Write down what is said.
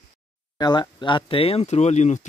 Ela até entrou ali no